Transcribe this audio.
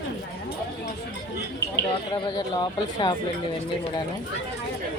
డ్వాక్రా బజార్ లోపల షాపులు అండి ఇవన్నీ కూడాను.